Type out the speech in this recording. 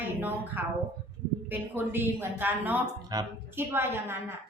น้องเขาเป็นคนดีเหมือนกันเนาะ ครับ คิดว่าอย่างนั้นอ่ะ